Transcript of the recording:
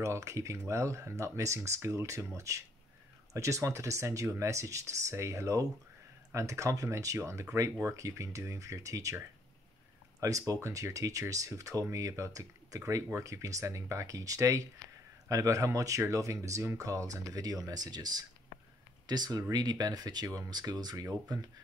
You're all keeping well and not missing school too much. I just wanted to send you a message to say hello and to compliment you on the great work you've been doing for your teacher. I've spoken to your teachers who've told me about the great work you've been sending back each day and about how much you're loving the Zoom calls and the video messages. This will really benefit you when schools reopen.